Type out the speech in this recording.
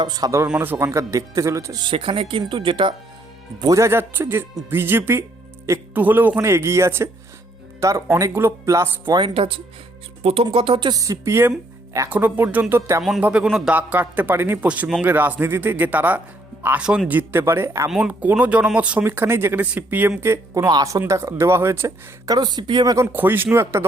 সাধারণ মানুষ ওখানকার দেখতে চলেছে। সেখানে কিন্তু যেটা বোঝা যাচ্ছে যে বিজেপি একটু হলেও ওখানে এগিয়ে আছে, তার অনেকগুলো প্লাস পয়েন্ট আছে। প্রথম কথা হচ্ছে সিপিএম এখনও পর্যন্ত তেমনভাবে কোনো দাগ কাটতে পারেনি পশ্চিমবঙ্গের রাজনীতিতে যে তারা আসন জিততে পারে, এমন কোনো জনমত সমীক্ষা নেই যেখানে সিপিএমকে কোনো আসন দেওয়া হয়েছে। কারণ সিপিএম এখন ক্ষয়িষ্ণু একটা দল।